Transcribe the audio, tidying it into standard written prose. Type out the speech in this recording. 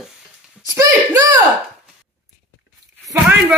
Speak now! Fine.